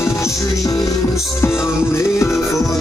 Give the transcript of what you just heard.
Dreams are made of.